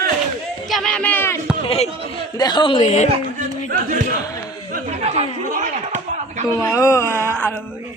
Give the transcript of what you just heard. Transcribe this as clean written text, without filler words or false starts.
Cameraman. দেখো রে।